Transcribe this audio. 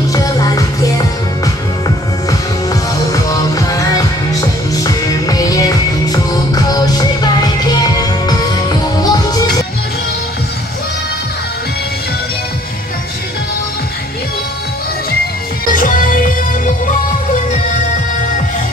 着蓝天。我看盛世美颜，出口是白天，勇往直前。穿越不怕困难。